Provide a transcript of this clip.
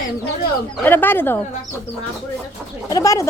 এটা বাইরে দাও, এটা বাইরে দাও।